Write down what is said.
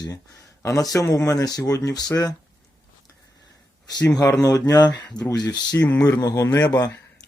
А на цьому в мене сьогодні все. Всім гарного дня, друзі, всім мирного неба.